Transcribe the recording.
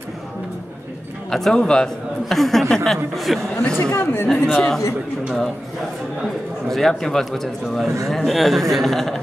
A co u was? A my czekamy na ciebie. No. Może jabłkiem was poczęstować, nie? Nie, dziękuję.